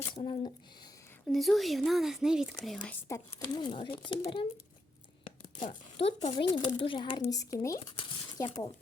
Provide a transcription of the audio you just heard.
Вона внизу, і вона у нас не відкрилась. Так, тому ножиці беремо. Так, тут повинні бути дуже гарні скіни. Я